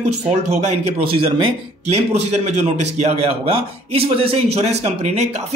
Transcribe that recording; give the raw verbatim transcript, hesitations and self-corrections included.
कुछ फॉल्ट होगा इनके प्रोसीजर में, क्लेम प्रोसीजर में जो नोटिस किया गया होगा, इस वजह से इंश्योरेंस कंपनी ने काफी।